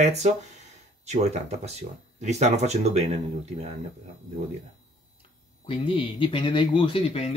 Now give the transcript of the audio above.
Ci vuole tanta passione. Li stanno facendo bene negli ultimi anni, però, devo dire. Quindi dipende dai gusti, dipende.